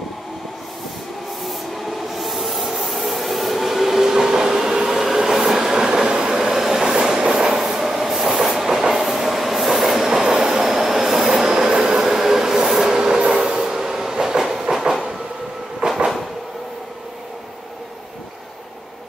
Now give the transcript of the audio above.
(no speech)